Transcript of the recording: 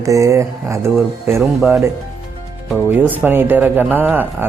அது ஒரு பெரும்பாடு. இப்போ யூஸ் பண்ணிக்கிட்டே இருக்கேன்னா.